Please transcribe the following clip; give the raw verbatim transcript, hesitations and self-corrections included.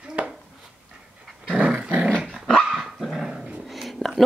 Nå, nu.